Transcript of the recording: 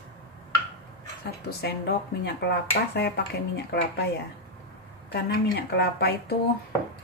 1 sendok minyak kelapa. Saya pakai minyak kelapa ya, karena minyak kelapa itu